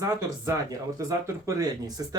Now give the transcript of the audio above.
Амортизатор задній, амортизатор передній, система.